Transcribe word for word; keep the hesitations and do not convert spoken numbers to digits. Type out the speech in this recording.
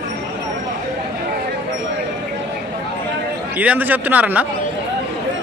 ఇది ఎంత చెప్తున్నారన్న?